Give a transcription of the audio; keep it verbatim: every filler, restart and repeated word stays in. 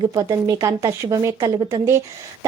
పోతుంది. మీకు అంత శుభమే కలుగుతుంది.